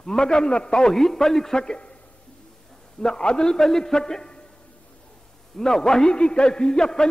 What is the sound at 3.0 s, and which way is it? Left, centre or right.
A man's voice, centre.